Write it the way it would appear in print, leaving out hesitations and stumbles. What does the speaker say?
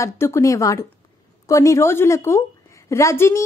సర్దుకునేవాడు. కొన్ని రోజులకు రజనీ.